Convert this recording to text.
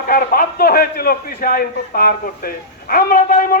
সরকার বাধ্য হয়েছিল কৃষি আইন প্রত্যাহার করতে। আমরা তাই মনে